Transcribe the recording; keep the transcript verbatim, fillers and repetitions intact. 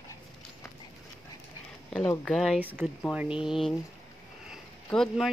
Hello guys, good morning. Good morning.